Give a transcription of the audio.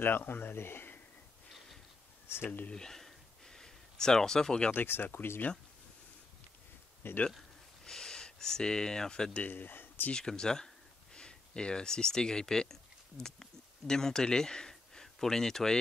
Là, on a les celles du... Ça, alors ça, faut regarder que ça coulisse bien. Les deux. C'est en fait des tiges comme ça. Et si c'était grippé, démontez-les pour les nettoyer.